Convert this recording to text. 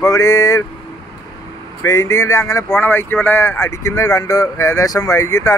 അപ്പോൾ ഇവിടെ പെയിന്റിങ്ങിന്റെ അങ്ങനെ പോണ വഴിക്ക് ഇവിടെ അടിക്കുന്നത് കണ്ടു. ഏകദേശം വൈകിട്ടാണ്.